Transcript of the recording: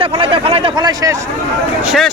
ফালাই দাও, ফালাই দাও, ফালাই, শেষ শেষ।